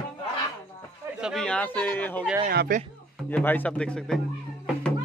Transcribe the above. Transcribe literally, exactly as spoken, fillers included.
सभी यहाँ से हो गया है। यहाँ पे ये भाई साहब देख सकते हैं।